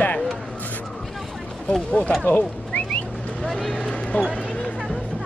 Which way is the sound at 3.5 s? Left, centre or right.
Left.